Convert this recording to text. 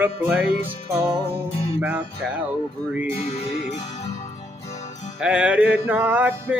A place called Mount Calvary. Had it not been